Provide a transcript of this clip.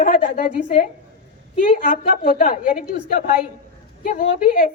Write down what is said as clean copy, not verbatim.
कहा दादाजी से कि आपका पोता, यानी कि उसका भाई, कि वो भी।